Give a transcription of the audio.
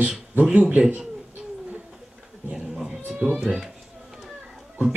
Бо люблять. Ні, ну, мамо, це добре.